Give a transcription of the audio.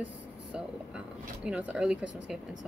So, you know, it's an early Christmas gift, and so